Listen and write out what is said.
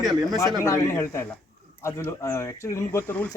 ನಾವೇನು ಹೇಳ್ತಾ ಇಲ್ಲ. ಅದು ಆ್ಯಕ್ಚುಲಿ ನಿಮ್ಗೆ ಗೊತ್ತು ರೂಲ್ಸ್.